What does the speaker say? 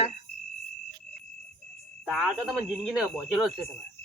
તાર તો તમે જિંદગીને બોજેલો જ છે તમારે.